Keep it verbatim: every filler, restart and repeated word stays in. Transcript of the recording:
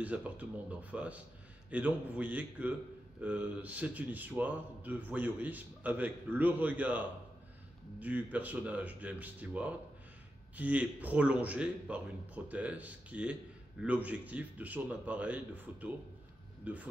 Les appartements d'en face. Et donc vous voyez que euh, c'est une histoire de voyeurisme avec le regard du personnage James Stewart qui est prolongé par une prothèse qui est l'objectif de son appareil de photo, de photo.